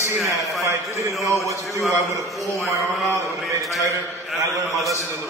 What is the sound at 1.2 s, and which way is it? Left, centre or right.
Speech, left.